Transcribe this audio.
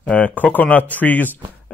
coconut trees.